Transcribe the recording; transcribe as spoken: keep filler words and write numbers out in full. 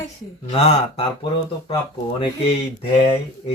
না, তারপরেও তো প্রাপ্য, অনেকেই দেয়।